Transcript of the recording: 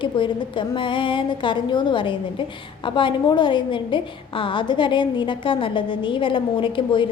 പോയിരുന്ന് കമ്മേന്ന് കരഞ്ഞു എന്ന് പറയുന്നുണ്ട്. അപ്പോൾ അനുമോൾ പറയുന്നുണ്ട്, ആ അത് കരയാൻ നിനക്കാ നല്ലത്, നീ വല്ല മൂലയ്ക്കും പോയിരുന്ന്.